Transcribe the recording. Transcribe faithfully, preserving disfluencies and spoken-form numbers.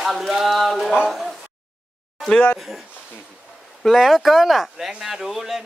เรือเรือ เรือ แรงเกินอ่ะ แรงน่าดูแรง